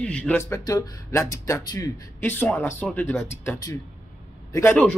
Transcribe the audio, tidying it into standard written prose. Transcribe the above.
Ils respectent la dictature. Ils sont à la solde de la dictature. Regardez aujourd'hui.